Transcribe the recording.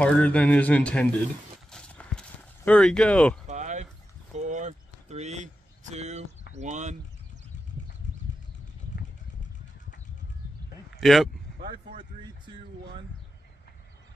Harder than is intended. Hurry, go. 5, 4, 3, 2, 1. Yep. 5, 4, 3, 2, 1.